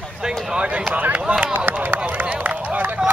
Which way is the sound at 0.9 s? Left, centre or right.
Right.